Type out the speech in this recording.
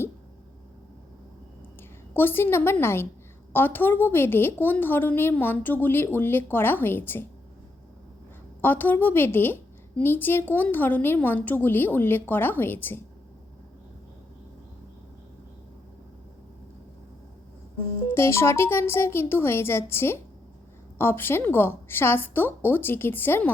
Question number 9, অথর্ববেদে কোন ধরনের মন্ত্রগুলির উল্লেখ করা হয়েছে? অথর্ববেদে নিচের কোন ধরনের মন্ত্রগুলি উল্লেখ করা হয়েছে? তো এর সঠিক আনসার কিন্তু হয়ে যাচ্ছে অপশান গ, স্বাস্থ্য ও চিকিৎসার।